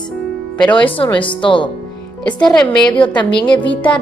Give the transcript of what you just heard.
Pero eso no es todo. Este remedio también evita